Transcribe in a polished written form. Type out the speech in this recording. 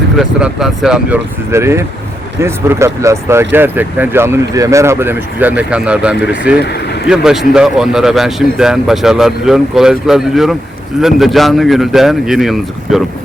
Restoran'dan selamlıyorum sizleri. Innsbrucker Platz'ta gerçekten canlı müziğe merhaba demiş güzel mekanlardan birisi. Yılbaşında onlara ben şimdiden başarılar diliyorum, kolaylıklar diliyorum. Sizlerin de canlı gönülden yeni yılınızı kutluyorum.